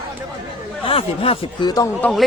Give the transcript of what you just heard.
50-50 คือต้องเล่น